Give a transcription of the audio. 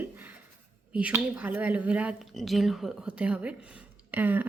ভীষণই ভালো aloe vera gel হতে হবে।